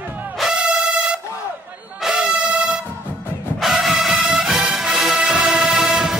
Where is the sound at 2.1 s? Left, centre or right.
Centre.